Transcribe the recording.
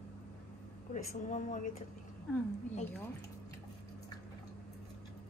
これそのままあげてもいい？うん、いいよ。